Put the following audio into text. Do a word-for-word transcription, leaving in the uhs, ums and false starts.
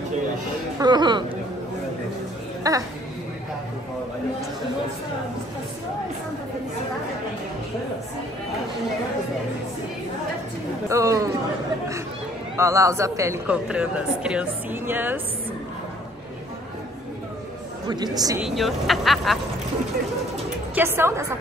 Oh. Olha lá o Zapelli encontrando as criancinhas. Bonitinho. Questão dessa